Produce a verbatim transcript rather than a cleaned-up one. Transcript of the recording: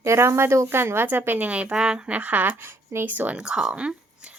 เดี๋ยวเรามาดูกันว่าจะเป็นยังไงบ้างนะคะ ในส่วนของ